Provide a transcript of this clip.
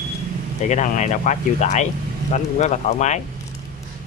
Thì cái thằng này là khóa chịu tải, đánh cũng rất là thoải mái.